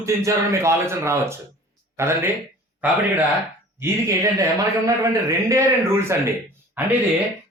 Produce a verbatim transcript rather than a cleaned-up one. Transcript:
గుర్తించారని మీకు ఆలోచన రావచ్చు కదండి. కాబట్టి ఇక్కడ దీనికి ఏంటంటే మనకి ఉన్నటువంటి రెండే రెండు రూల్స్ అండి. అంటే ఇది.